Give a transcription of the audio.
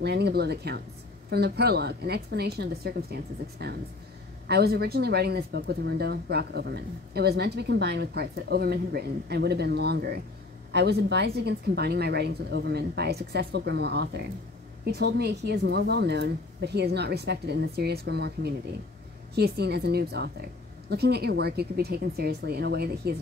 Landing a blow that counts. From the prologue, an explanation of the circumstances expounds. I was originally writing this book with Arundel Brock Overman. It was meant to be combined with parts that Overman had written and would have been longer. I was advised against combining my writings with Overman by a successful grimoire author. He told me he is more well known, but he is not respected in the serious grimoire community. He is seen as a noob's author. Looking at your work, you could be taken seriously in a way that he is